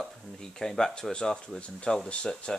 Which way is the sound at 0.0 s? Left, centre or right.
Centre.